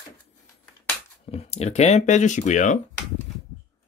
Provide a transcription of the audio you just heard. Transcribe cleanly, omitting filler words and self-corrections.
이렇게 빼주시고요.